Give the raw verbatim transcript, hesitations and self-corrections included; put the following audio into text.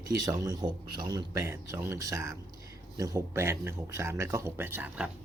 ที่ สองหนึ่งหก สองหนึ่งแปด สองหนึ่งสาม หนึ่งหกแปด หนึ่งหกสาม และก็ หกแปดสาม ครับ